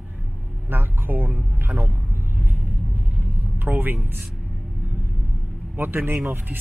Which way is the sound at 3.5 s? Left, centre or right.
Right.